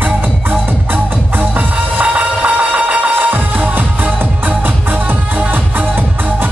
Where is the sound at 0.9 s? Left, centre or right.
Right.